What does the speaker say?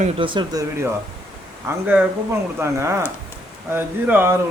Dress எடுத்த video. அங்கே coupon கொடுத்தாங்க. 06.